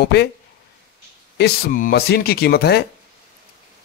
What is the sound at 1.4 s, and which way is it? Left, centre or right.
Speech, left.